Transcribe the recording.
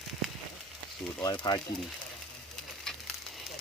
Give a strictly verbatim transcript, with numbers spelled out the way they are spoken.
สูตรออยพากิน